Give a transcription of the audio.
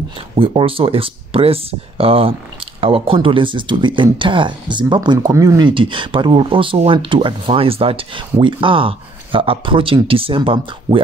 We also express our condolences to the entire Zimbabwean community, but we also want to advise that we are approaching December. We